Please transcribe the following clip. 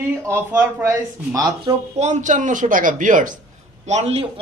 Offer price মাত্র 5500 টাকা viewers, only.